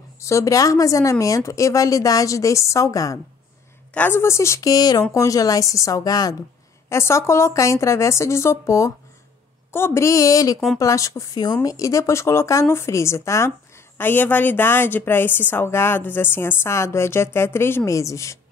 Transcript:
Sobre armazenamento e validade desse salgado. Caso vocês queiram congelar esse salgado, é só colocar em travessa de isopor, cobrir ele com plástico filme e depois colocar no freezer, tá? Aí a validade para esses salgados assim assado é de até 3 meses.